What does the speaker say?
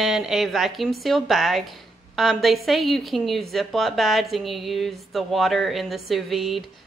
In a vacuum sealed bag. They say you can use Ziploc bags and you use the water in the sous vide.